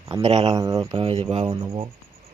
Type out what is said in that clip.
అందరూ ఎలా ఉన్నారు? మేమైతే బాగున్నాము.